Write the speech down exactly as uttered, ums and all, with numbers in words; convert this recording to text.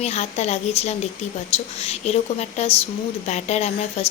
আমি হাতটা লাগিয়েছিলাম, দেখতেই পাচ্ছ এরকম একটা স্মুথ ব্যাটার আমরা ফার্স্ট।